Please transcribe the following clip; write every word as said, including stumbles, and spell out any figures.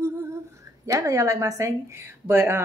Y'all know y'all like my singing, but um.